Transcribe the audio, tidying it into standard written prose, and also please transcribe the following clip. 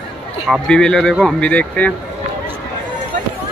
आप भी मेला देखो, हम भी देखते हैं।